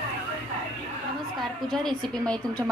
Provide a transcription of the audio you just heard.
नमस्कार, पूजा रेसिपीमध्ये तुमच्या.